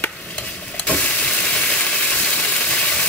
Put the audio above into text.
(no speech)